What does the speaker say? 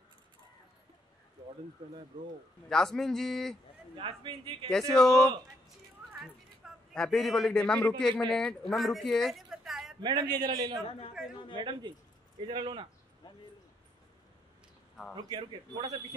Jordan पहना है bro. Jasmine जी, jasmine जी कैसे हो? Happy Republic day ma'am. रुकिए एक मिनट मैम, रुकिए। मैडम जी जरा ले लो ना। मैडम जी ये जरा लो ना। हाँ। रुकिए रुकिए, थोड़ा सा पीछे।